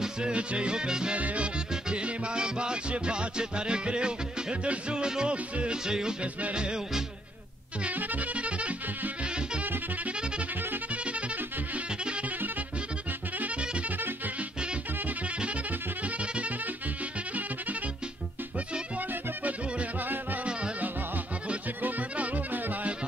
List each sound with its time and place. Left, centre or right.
0.0 s music: centre
7.8 s music: right
10.9 s music: right
13.6 s music: right
13.9 s music: right
15.0 s music: right
18.9 s music: right
21.8 s music: right